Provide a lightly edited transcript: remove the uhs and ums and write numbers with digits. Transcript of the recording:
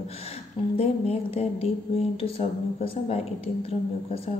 They make their deep way into submucosa by eating through mucosa.